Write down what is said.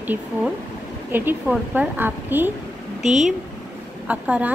84 पर आपकी देव अकारांत।